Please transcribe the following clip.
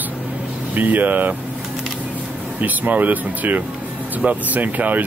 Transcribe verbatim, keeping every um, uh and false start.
Be, uh, be smart with this one too. It's about the same calories.